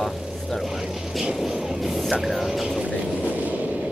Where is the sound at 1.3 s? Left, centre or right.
Centre.